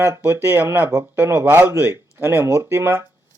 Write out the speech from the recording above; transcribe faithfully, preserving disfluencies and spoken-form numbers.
પોતે એમના ભક્તનો ભાવ જોઈ અને મૂર્તિમાં.